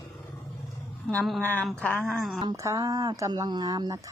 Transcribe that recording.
งามงามค่ะงามค่ะกำลังงามนะคะ